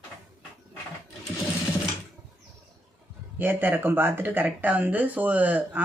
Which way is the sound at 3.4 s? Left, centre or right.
Right.